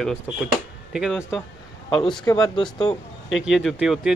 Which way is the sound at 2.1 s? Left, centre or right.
Centre.